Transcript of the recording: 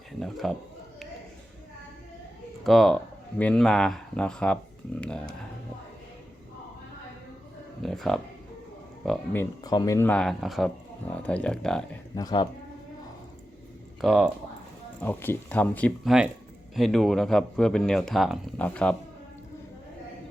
นะครับ ก็เม้นมานะครับ นะครับ ก็เมนคอมเมนต์มานะครับถ้าอยากได้นะครับ ก็ เอาคลิปทำคลิปให้ดูนะครับ เพื่อเป็นแนวทางนะครับ